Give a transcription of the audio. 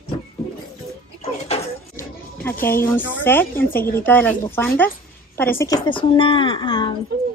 Aquí hay un set enseguidita de las bufandas. Parece que esta es una